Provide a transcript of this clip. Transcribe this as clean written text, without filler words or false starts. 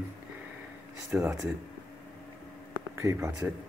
Still at it. Keep at it.